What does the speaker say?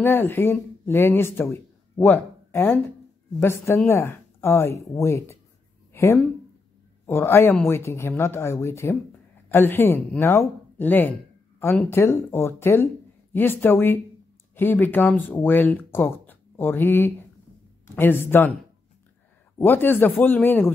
الحين لين يستوي، و and بستناه، I wait him or I am waiting him, not I wait him. الحين now، لين until or till، يستوي he becomes well cooked or he is done. What is the full meaning of